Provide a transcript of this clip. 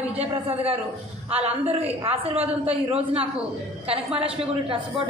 విజయప్రసాద్ గారు, వాళ్ళందరూ ఆశీర్వాదంతో ఈరోజు నాకు కనకమహాలక్ష్మి గుడి ట్రస్ట్ బోర్డు.